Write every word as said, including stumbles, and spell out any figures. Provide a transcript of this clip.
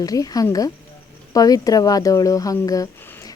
ರೀ, ಹಂಗೆ ಪವಿತ್ರವಾದವಳು ಹಂಗೆ.